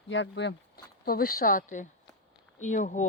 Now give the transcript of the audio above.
Якби повишати його.